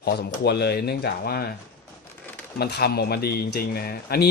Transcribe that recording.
พอสมควรเลย เนื่องจากว่า มันทำออกมาดีจริงๆนะฮะอันนี้